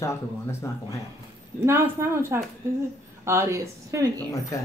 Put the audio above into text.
Chocolate one. That's not gonna happen. No, it's not on chocolate, is it? Oh, it is. Spin again.